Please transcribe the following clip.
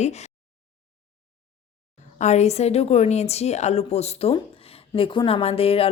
আর এই সাইডেও করে নিয়েছি আলু পোস্ত। দেখুন আমাদের।